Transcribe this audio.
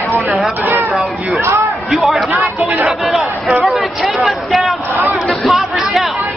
Going to heaven without you. You are not going to heaven at all. You're going to take us down and you're going to impoverish hell.